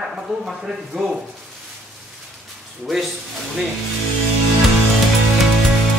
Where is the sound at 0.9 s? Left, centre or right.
Centre.